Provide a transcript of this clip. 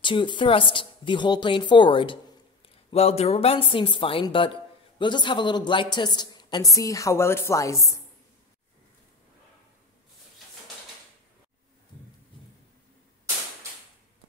To thrust the whole plane forward. Well, the rubber band seems fine, but we'll just have a little glide test and see how well it flies.